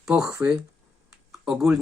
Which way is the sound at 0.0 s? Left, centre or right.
Centre.